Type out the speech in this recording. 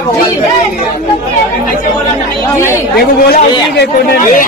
देखो बोला उसी के कोने में।